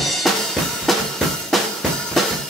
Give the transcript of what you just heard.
(no speech)